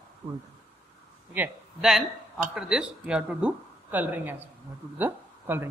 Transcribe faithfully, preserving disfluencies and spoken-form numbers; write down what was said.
Pull down. Okay, then after this you have to do coloring as well. You have to do the coloring.